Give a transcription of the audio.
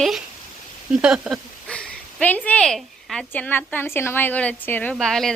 Friends, ఆ చిన్న అత్త చిన్నమ్మాయి కూడా వచ్చారు. బాగలేదు.